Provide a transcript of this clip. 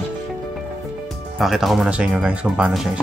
Pakita ko muna sa inyo guys kung paano siya.